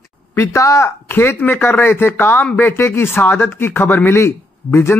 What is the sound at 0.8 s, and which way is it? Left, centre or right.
Speech, left.